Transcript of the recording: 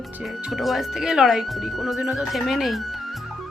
হচ্ছে। ছোটো বয়স থেকেই লড়াই করি, কোনোদিনও তো থেমে নেই।